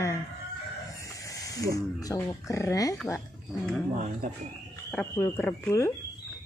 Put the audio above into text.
Seger ya, Pak. Mantap. Krebul-krebul.